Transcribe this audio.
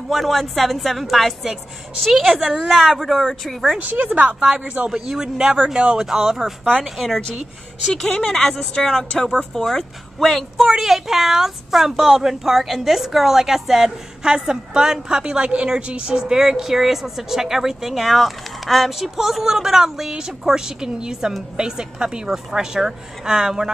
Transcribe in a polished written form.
117756. She is a Labrador Retriever, and she is about 5 years old, but you would never know it with all of her fun energy. She came in as a stray on October 4th, weighing 48 pounds from Baldwin Park, and this girl, like I said, has some fun puppy-like energy. She's very curious, wants to check everything out. She pulls a little bit on leash. Of course, she can use some basic puppy refresher. We're not